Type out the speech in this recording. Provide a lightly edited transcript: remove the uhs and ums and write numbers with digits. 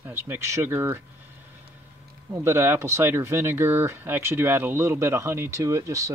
I just mix sugar, a little bit of apple cider vinegar. I actually do add a little bit of honey to it just